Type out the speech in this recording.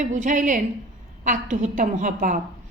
বুঝাইলেন, আত্মহত্যা মহাপাপ।